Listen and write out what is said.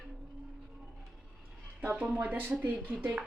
তারপর ময়দার সাথে এই ঘিটা।